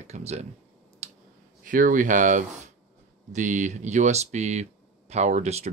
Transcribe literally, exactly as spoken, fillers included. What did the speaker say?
Comes in. Here we have the U S B power distribution.